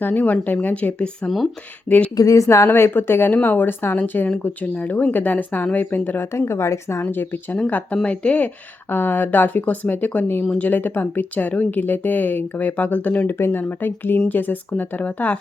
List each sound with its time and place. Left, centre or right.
0.0 s speech: left
2.1 s a woman's voice: left
2.6 s speech: left
3.3 s speech: left
6.3 s speech: left
7.0 s speech: left
8.9 s speech: left